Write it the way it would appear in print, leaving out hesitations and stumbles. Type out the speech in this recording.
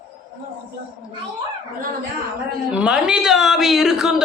மனித ஆவி இருக்கும்.